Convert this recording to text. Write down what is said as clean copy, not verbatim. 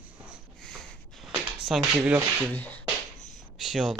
Sanki vlog gibi bir şey oldu.